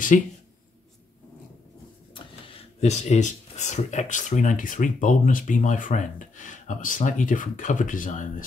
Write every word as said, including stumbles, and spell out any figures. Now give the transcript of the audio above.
See? This is X three ninety-three, Boldness Be My Friend. Um, a slightly different cover design this.